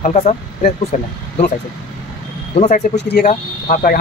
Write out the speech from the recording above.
हल्का सा पुश करना है दोनों साइड से, दोनों साइड से पुश कीजिएगा तो आपका यहाँ।